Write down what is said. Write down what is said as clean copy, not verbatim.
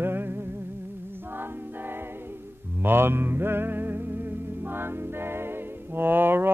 Sunday, Monday, Monday, or